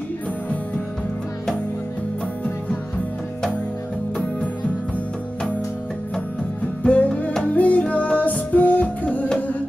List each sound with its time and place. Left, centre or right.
6.8 s music: left